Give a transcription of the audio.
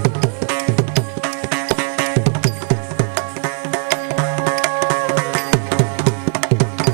(no speech)